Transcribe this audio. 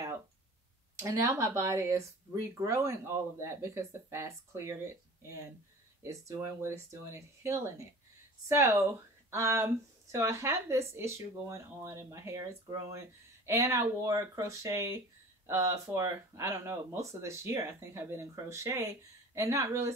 Out. And now my body is regrowing all of that because the fast cleared it and it's doing what it's doing and healing it. So I have this issue going on and my hair is growing, and I wore crochet for, I don't know, most of this year. I think I've been in crochet and not really.